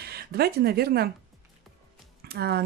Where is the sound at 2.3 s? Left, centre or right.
Right.